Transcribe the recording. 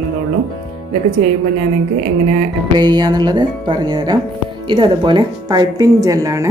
ഉള്ളൂ. ഇതൊക്കെ ചെയ്യുമ്പോൾ ഞാൻ നിങ്ങൾക്ക് എങ്ങനെ അപ്ലൈ ചെയ്യാന്നുള്ളത് പറഞ്ഞുതരാം. ഇതതുപോലെ പൈപ്പിംഗ് ജെല്ലാണ്.